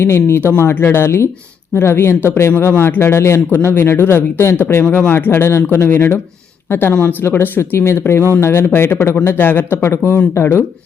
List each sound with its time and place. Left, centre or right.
0.0 s speech: left
4.6 s speech: left
6.8 s speech: left
7.5 s speech: left